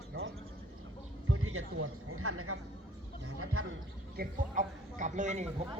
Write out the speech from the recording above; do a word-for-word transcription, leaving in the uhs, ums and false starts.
เนาะ เพื่อที่จะตรวจของท่านนะครับ นะถ้าท่านเก็บปุ๊บเอากลับเลยนี่ผม